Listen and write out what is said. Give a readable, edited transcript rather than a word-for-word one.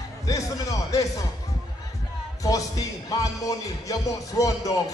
Listen me now, listen. First thing, man money, you must run down.